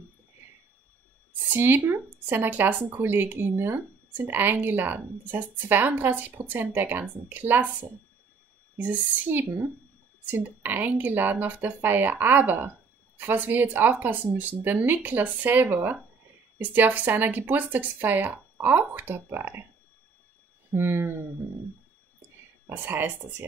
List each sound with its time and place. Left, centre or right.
1.5 s speech: right
8.7 s speech: right
20.7 s speech: right
22.7 s speech: right